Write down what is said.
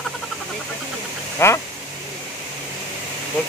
Ha?